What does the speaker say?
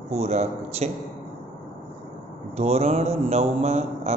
પૂરક છે. ધોરણ 9માં.